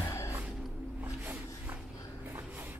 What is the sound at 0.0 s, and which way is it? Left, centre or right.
Music, left.